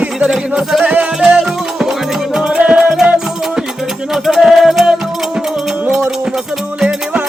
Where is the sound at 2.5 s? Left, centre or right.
Right.